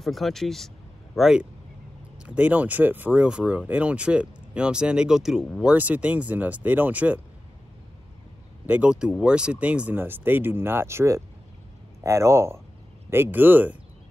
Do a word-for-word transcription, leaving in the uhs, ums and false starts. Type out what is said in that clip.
Different countries, right? They don't trip, for real, for real. They don't trip. You know what I'm saying? They go through worse things than us. They don't trip. They go through worse things than us. They do not trip at all. They good.